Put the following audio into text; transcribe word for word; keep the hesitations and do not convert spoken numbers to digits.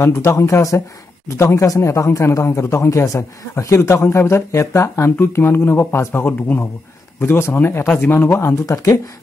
কাৰণ দুটা সংখ্যা আছে, দুটা সংখ্যা আছে নে এটা সংখ্যা আন এটা সংখ্যা, দুটা সংখ্যা আছে, আৰু সেই দুটা সংখ্যাৰ ভিতৰত এটা আনটো কিমান গুণ হ'ব? পাঁচ ভাগৰ দুগুণ হ'ব। বুজি পাইছা? মানে এটা যিমান হ'ব আনটো তাতকৈ।